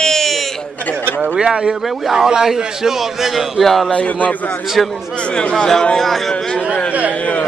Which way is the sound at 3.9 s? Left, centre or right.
Left.